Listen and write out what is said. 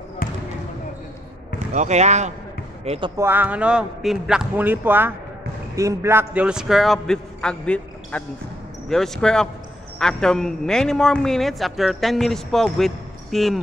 Okay ha. Ito po ang ano, Team Black muli po ha. Team Black, they will square off after many more minutes, after 10 minutes po with Team.